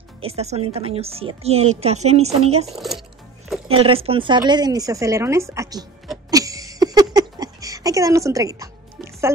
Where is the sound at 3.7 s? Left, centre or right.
Centre.